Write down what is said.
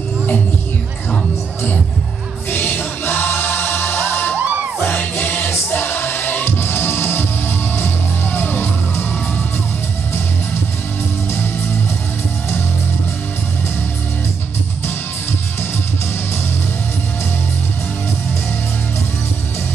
And here comes dinner.